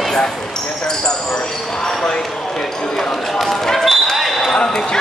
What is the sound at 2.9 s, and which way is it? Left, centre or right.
Speech, centre.